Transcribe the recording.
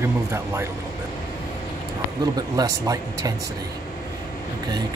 Move that light a little bit. A little bit less light intensity. Okay, you